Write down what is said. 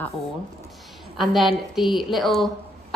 at all. And then the little